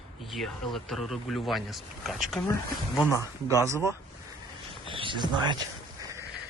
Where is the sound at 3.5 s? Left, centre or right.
Centre.